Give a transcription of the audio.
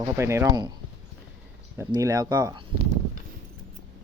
เข้าไปในร่อง แบบนี้แล้วก็